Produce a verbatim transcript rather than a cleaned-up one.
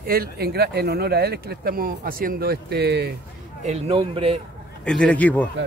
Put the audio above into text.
Él, en, en honor a él es que le estamos haciendo este el nombre. El del equipo. Claro.